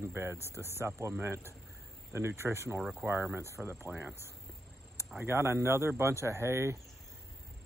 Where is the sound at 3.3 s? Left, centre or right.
Right.